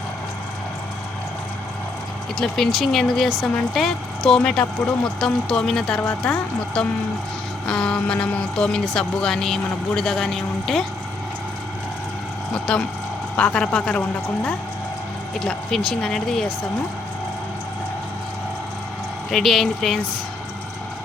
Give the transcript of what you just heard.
ఇట్లా ఫినిషింగ్ ఎందుకు చేస్తామంటే తోమేటప్పుడు మొత్తం తోమిన తర్వాత మొత్తం మనము తోమింది సబ్బు కానీ మన బూడిద కానీ ఉంటే మొత్తం పాకర పాకర ఉండకుండా ఇట్లా ఫినిషింగ్ అనేది చేస్తాము. రెడీ అయింది ఫ్రెండ్స్.